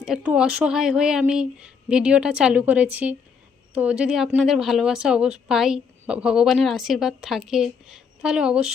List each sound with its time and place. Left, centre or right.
0.0 s a woman's voice: centre